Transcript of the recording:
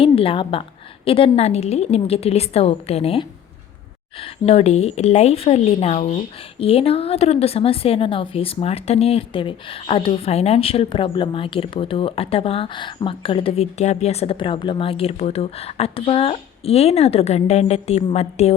ಏನು ಲಾಭ, ಇದನ್ನು ನಾನಿಲ್ಲಿ ನಿಮಗೆ ತಿಳಿಸ್ತಾ ಹೋಗ್ತೇನೆ. ನೋಡಿ, ಲೈಫಲ್ಲಿ ನಾವು ಏನಾದರೂ ಒಂದು ಸಮಸ್ಯೆಯನ್ನು ನಾವು ಫೇಸ್ ಮಾಡ್ತಾನೇ ಇರ್ತೇವೆ. ಅದು ಫೈನಾನ್ಷಿಯಲ್ ಪ್ರಾಬ್ಲಮ್ ಆಗಿರ್ಬೋದು, ಅಥವಾ ಮಕ್ಕಳದ್ದು ವಿದ್ಯಾಭ್ಯಾಸದ ಪ್ರಾಬ್ಲಮ್ ಆಗಿರ್ಬೋದು, ಅಥವಾ ಏನಾದರೂ ಗಂಡ ಹೆಂಡತಿ ಮಧ್ಯೆ.